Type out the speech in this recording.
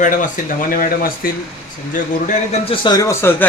Madam असतील, धमाने madam असतील, संजय गोरडे आणि त्यांचे सर्व सहकारी.